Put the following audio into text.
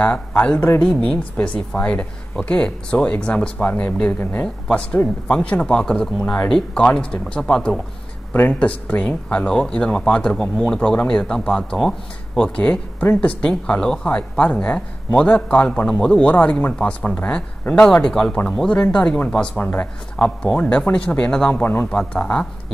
Already been specified. Okay, so examples பாருங்கள் எப்படி இருக்குன்னு. ஃபஸ்ட்டு ஃபங்க்ஷனை பார்க்குறதுக்கு முன்னாடி காலிங் ஸ்டேட்மெண்ட்ஸை பார்த்துருவோம். Print string hello, இதை நம்ம பார்த்துருக்கோம், மூணு ப்ரோக்ராம்ல இதை தான் பார்த்தோம். Okay, print string hello hi. பாருங்கள், மொதல் கால் பண்ணும்போது ஒரு ஆர்குமெண்ட் பாஸ் பண்ணுறேன், ரெண்டாவது வாட்டி கால் பண்ணும்போது ரெண்டு ஆர்குமெண்ட் பாஸ் பண்ணுறேன். அப்போ டெஃபினேஷன் இப்போ என்ன தான் பண்ணணும்னு பார்த்தா,